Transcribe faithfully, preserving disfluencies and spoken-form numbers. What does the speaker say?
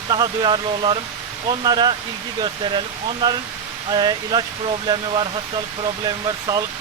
Daha duyarlı olalım. Onlara ilgi gösterelim. Onların e, ilaç problemi var, hastalık problemi var, sağlık.